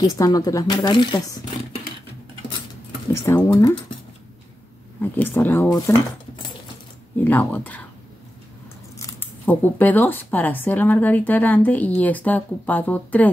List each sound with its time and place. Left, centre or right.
0.0 s speech: centre
3.1 s speech: centre
5.1 s speech: centre
7.2 s speech: centre
8.9 s speech: centre